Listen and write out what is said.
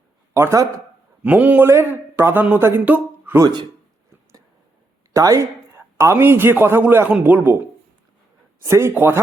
অর্থাৎ মঙ্গলের প্রাধান্যতা কিন্তু রয়েছে। তাই আমি যে কথাগুলো এখন বলবো সেই কথা।